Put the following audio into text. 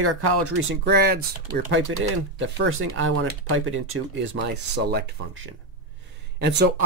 Our college recent grads, we pipe it in. The first thing I want to pipe it into is my select function. And so